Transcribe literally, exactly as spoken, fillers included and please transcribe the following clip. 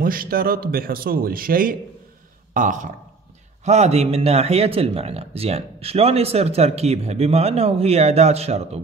مشترط بحصول شيء آخر. هذه من ناحية المعنى. زين، شلون يصير تركيبها؟ بما أنه هي أداة شرط.